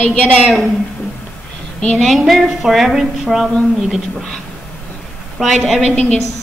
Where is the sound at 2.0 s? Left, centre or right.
Centre.